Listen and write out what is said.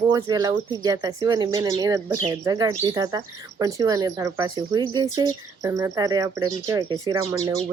બહુ જ વહેલા ઉઠી ગયા હતા. શિવાની બેને એને જ બધાએ જગાડી દીધા હતા, પણ શિવાની અત્યારે પાછી હુઈ ગઈ છે. અને અત્યારે આપણે એમ કહેવાય કે શિરામણને એવું.